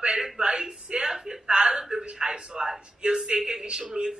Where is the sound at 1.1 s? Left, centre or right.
Centre.